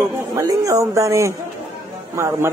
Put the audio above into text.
Malingaw tani.